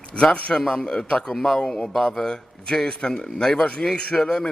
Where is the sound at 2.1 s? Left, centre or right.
Centre.